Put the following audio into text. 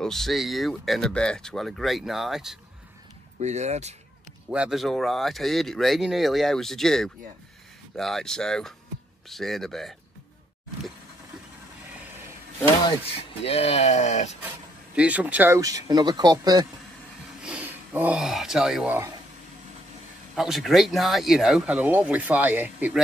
We'll see you in a bit. What a great night we did. Weather's all right. I heard it raining early hours, did you? Yeah. Right, so see you in a bit. Right, yeah. Do some toast, another copper. Oh, I tell you what. That was a great night, you know. Had a lovely fire. It